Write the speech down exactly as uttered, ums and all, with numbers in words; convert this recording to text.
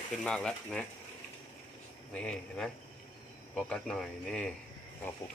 ขึ้นมากแล้วนะ นี่เห็นไหม โฟกัสหน่อยนี่เอาโฟ